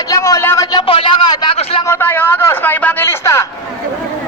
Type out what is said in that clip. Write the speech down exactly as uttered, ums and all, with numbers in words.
Lang o, lakad lang po, lakad. Agos lang o tayo, agos, pa-evangelista.